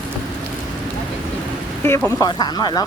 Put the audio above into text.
พี่ผมขอถามหน่อยแล้ว